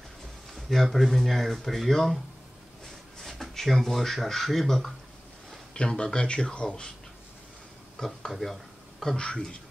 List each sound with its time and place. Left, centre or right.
0.6 s a sound: centre
0.9 s speech: centre
3.2 s speech: centre
5.8 s speech: centre
8.3 s speech: centre
9.0 s speech: centre